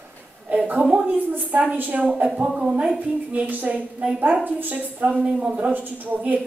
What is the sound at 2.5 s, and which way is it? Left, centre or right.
Speech, centre.